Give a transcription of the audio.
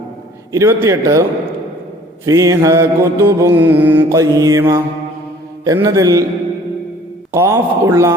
28 ഫീഹ കുതുബുൻ ഖയ്യിമ എന്നതിൽ ഖാഫ് ഉള്ള